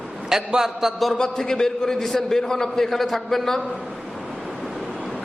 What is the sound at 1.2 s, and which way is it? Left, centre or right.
A man's voice, centre.